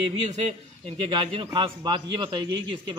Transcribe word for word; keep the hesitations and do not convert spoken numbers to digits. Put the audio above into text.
ये भी इनसे इनके गार्जियन को खास बात ये बताई गई कि इसके।